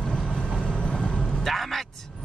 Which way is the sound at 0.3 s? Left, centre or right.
Centre.